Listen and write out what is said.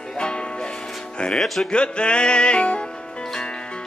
And it's a good thing.